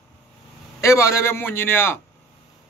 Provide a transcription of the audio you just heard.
E b'a dɔn i bɛ mun ɲini wa?